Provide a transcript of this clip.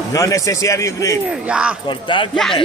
No necesario grill. Ja. Cortar, comer.